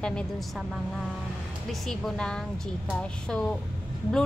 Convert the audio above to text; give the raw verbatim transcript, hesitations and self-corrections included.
Kami dun sa mga resibo ng GCash. So, blue.